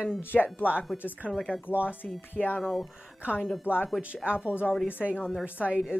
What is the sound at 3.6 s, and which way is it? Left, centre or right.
Speech, left.